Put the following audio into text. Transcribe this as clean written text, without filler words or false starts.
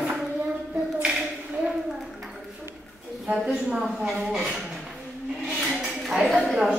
Я вот такое сделала. Да ты ж моя хорошая. А это ты должна.